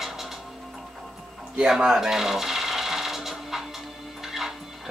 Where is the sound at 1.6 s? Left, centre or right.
Centre.